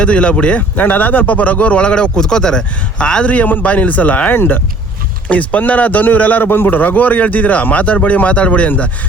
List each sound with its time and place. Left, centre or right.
0.0 s a man's voice: left
0.8 s a man's voice: left